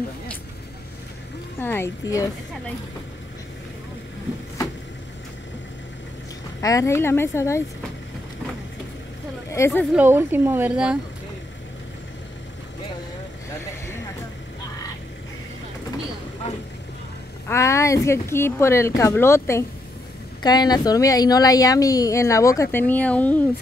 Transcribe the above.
Ay, Dios. Agarré ahí la mesa, Dais. Eso es lo último, ¿verdad? Ah, es que aquí por el cablote caen las hormigas y no la Yami en la boca tenía un...